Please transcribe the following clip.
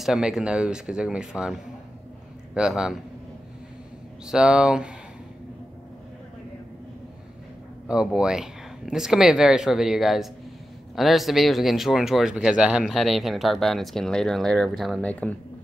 Start making those because they're gonna be fun. Really fun. So, oh boy. This is gonna be a very short video, guys. I noticed the videos are getting shorter and shorter because I haven't had anything to talk about, and it's getting later and later every time I make them.